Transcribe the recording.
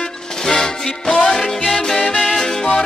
Si porque me ves.